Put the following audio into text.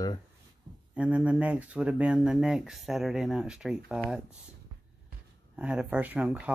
And then the next would have been the next Saturday Night Street Fights. I had a first round